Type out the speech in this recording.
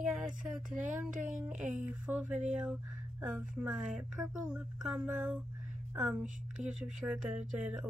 Hey guys, so today I'm doing a full video of my purple lip combo YouTube short that I did a